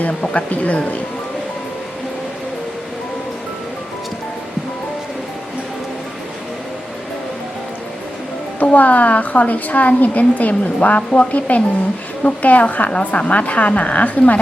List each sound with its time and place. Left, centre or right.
0.0 s a woman's voice: left
8.6 s a woman's voice: left